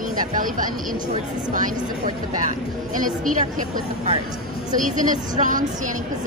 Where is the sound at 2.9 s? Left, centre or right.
Right.